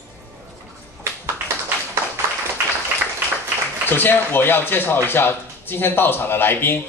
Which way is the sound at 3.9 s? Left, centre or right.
Left.